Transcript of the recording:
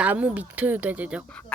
나무 밑으로 되죠.